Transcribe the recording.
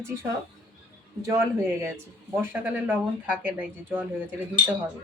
সব জল হয়ে গেছে, বর্ষাকালে লবণ থাকে না, এই যে জল হয়ে গেছে, এটা ধুতে হবে।